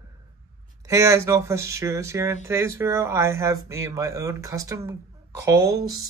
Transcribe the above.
Hey guys, Nullfest Studios here. In today's video, I have made my own custom Coles.